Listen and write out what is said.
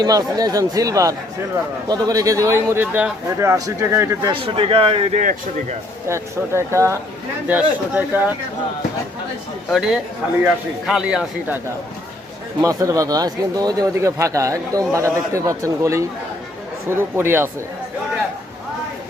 মাছ নিয়েছেন সিলভার, কত করে কেজি ওই মুড়িটা? এটা 80 টাকা, এটা 150 টাকা, এটা 100 টাকা। 100 টাকা, 150 টাকা, ওটি খালি 80। খালি 80 টাকা মাছের বাজার আজ কিন্তু ওই যে ওদিকে ফাঁকা, একদম ফাঁকা দেখতে পাচ্ছেন, গলি শুধু পড়ে আছে।